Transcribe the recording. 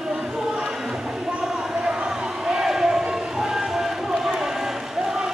Blue Lions.